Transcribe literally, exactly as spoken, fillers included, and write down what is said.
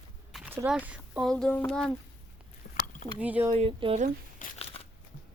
Tıraş olduğumdan video yüklüyorum.